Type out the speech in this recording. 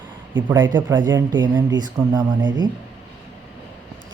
ఇప్పుడైతే ప్రజెంట్ ఏమేమి తీసుకుందాం అనేది.